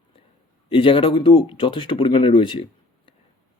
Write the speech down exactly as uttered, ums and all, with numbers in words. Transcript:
এই জায়গাটাও কিন্তু যথেষ্ট পরিমাণে রয়েছে।